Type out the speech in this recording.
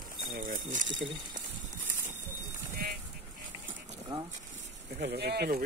A ver. Acá. Déjalo, déjalo.